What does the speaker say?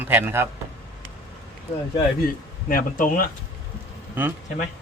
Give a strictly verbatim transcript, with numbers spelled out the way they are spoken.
แผ่นครับ ใช่ใช่พี่แหนบมันตรงละ หืม ใช่ไหม